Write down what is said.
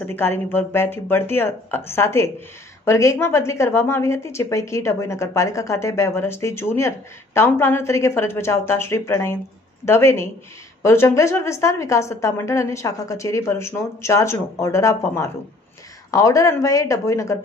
અધિકારીની વર્ગ 2થી બઢતી સાથે વર્ગ 1માં બદલી કરવામાં આવી હતી, જે પૈકી ડભોઈ નગરપાલિકા ખાતે 2 વર્ષથી junior town planar તરીકે ફરજ બજાવતા શ્રી પ્રણય દવેની ભરૂચ અંકલેશ્વર વિસ્તાર વિકાસ સત્તા મંડળ અને શાખા કચેરી ભરૂચનો ચાર્જનો ઓર્ડર આપવામાં આવ્યો. આ ઓર્ડર અન્વયે ડભોઈ નગર